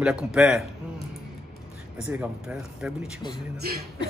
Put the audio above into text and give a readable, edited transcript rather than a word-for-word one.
Mulher com pé. Vai ser legal, pé bonitinho as meninas.